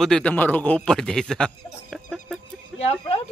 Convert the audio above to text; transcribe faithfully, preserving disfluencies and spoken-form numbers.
બધું તમારો ઉપર જાય છે.